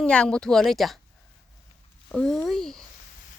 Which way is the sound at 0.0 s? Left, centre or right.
Centre.